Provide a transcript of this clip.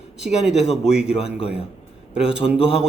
시간이 돼서 모이기로 한 거예요. 그래서 전도하고.